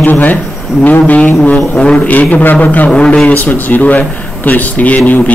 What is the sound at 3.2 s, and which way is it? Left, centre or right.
Speech, left.